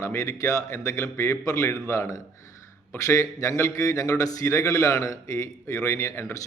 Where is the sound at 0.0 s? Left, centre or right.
Left.